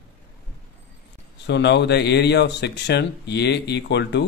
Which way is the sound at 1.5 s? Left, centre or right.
Left.